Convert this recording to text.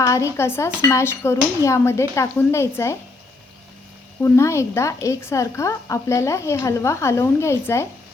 बारीक असा स्मॅश करून यामध्ये टाकून द्यायचा आहे. पुन्हा एकदा एकसारखा आपल्याला हे हलवा हलवून घ्यायचा आहे.